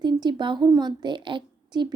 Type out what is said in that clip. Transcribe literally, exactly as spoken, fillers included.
তিনটি বাহুর মধ্যে একটি।